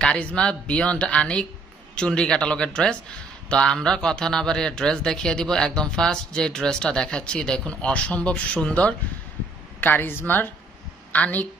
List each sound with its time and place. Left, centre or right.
0.0 s speech: centre
9.8 s a woman's voice: left